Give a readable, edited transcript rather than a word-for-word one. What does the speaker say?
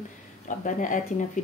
Rabbana atina fid